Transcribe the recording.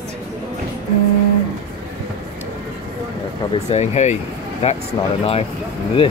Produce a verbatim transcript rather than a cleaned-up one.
They're probably saying, hey, that's not a knife. This.